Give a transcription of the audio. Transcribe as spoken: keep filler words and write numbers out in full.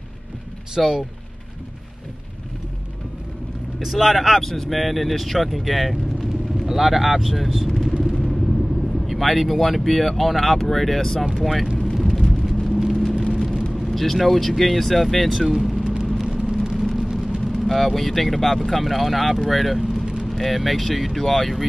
So it's a lot of options, man, in this trucking game. A lot of options. You might even want to be an owner operator at some point. Just know what you're getting yourself into uh, when you're thinking about becoming an owner operator, and make sure you do all your research.